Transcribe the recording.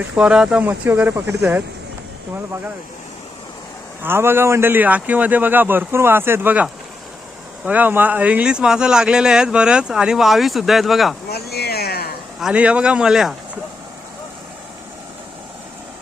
पोरं आता मच्छी वगैरे पकडत आहेत, तुम्हाला बघायला भेटेल. हा बघा मंडळी, आखीमध्ये बघा भरपूर मासे आहेत बघा. बघा, इंग्लिश मासे लागलेले आहेत बरंच आणि वावी सुद्धा आहेत बघा. आणि हे बघा मल्या.